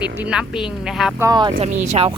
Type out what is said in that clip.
ติดริมน้ำปิงนะครับ ก็จะมีชาว